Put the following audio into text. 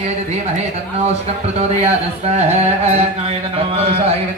ధీమహి తన్నోష్ణ ప్రచోదయాత్ స్వాహ. కృష్ణాయ నమః. తత్పురుషాయ.